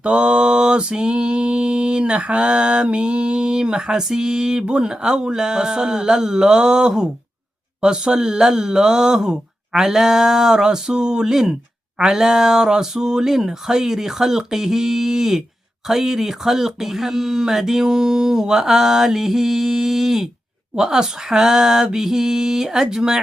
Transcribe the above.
তাসিন হামিম হাসিবুন আউলা। ওয়াসাল্লাল্লাহু আলা রাসূলিন খায়রি খালকিহি মুহাম্মাদিন ওয়া আলিহি ওয়া আসহাবিহি আজমাইন।